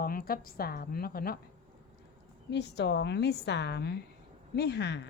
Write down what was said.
2กับ3เนาะค่ะเนาะ มี2มี3มี5